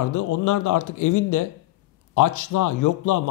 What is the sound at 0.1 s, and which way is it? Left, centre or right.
A man's voice, left.